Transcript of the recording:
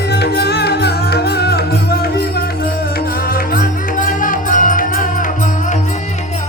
पूर्वावी वासना.